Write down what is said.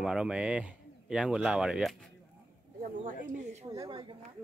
ပါတော့မယ်။ အရမ်းကိုလှပါတယ်ဗျ။